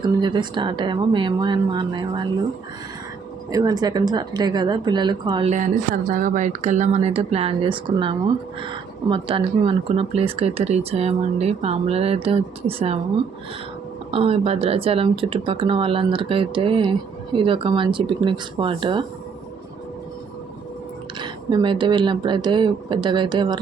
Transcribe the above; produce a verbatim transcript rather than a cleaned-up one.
నుంచి అయితే స్టార్ట్ అయ్యాము మేము అండ్ మా అన్నయ్య వాళ్ళు. ఇవాళ సెకండ్ సాటర్డే కదా, పిల్లలకి హాలిడే అని సరదాగా బయటకు వెళ్దామని అయితే ప్లాన్ చేసుకున్నాము. మొత్తానికి మేము అనుకున్న ప్లేస్కి అయితే రీచ్ అయ్యామండి. పాములేరు అయితే వచ్చేసాము. భద్రాచలం చుట్టుపక్కల వాళ్ళందరికైతే ఇది ఒక మంచి పిక్నిక్ స్పాట్. మేమైతే వెళ్ళినప్పుడు అయితే పెద్దగా అయితే ఎవరు.